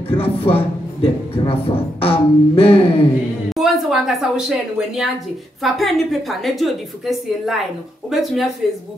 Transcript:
Grafa the Grafa. Amen. Wɔn sɛ wankasa wohwɛɛ no, w'ani agye. Fa pen ne paper na gye Odifo Kɛseɛ line no. Wobɛtumi a Facebook.